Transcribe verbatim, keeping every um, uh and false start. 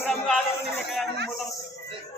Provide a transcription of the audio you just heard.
కాదు, నీ లెక్క పోతాం.